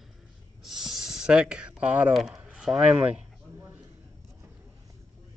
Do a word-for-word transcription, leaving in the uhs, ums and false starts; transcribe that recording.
Sick auto. Finally.